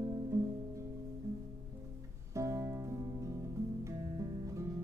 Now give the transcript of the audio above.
(no speech)